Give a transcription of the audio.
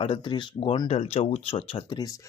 38, Gondal 1436.